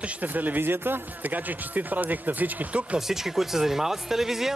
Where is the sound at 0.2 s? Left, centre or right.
Right.